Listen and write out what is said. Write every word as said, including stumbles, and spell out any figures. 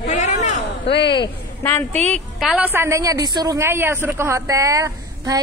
Weh, nanti kalau seandainya disuruh ngeyel, suruh ke hotel.